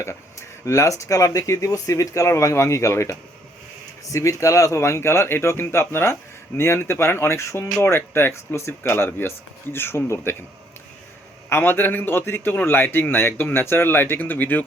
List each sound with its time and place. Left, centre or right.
0.0 s a man's voice: left
11.4 s a man's voice: left